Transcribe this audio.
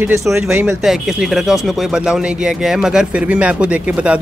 Storage वही मिलता है 21 लीटर का, उसमें कोई बदलाव नहीं किया गया है। मगर फिर भी मैं आपको देख के बता दूं।